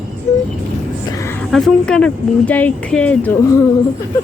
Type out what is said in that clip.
아, 손가락 모자이크 해줘.